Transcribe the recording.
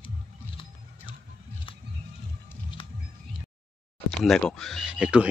দেখো একটু।